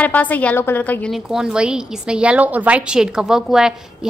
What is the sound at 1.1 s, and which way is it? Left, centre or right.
A woman's voice, centre.